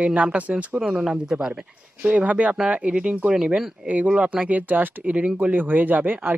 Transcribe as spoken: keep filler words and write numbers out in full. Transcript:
এই নামটা চেঞ্জ করে অন্য নাম দিতে পারবেন। তো এভাবে আপনারা এডিটিং করে নেবেন। এগুলো আপনাকে জাস্ট এডিটিং করলে হয়ে যাবে। আর।